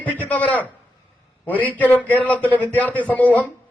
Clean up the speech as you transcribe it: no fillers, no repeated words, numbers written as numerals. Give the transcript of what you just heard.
പ്പിക്കുന്നവരാണ്. ഒരിക്കലും കേരളത്തിലെ വിദ്യാർത്ഥി സമൂഹം.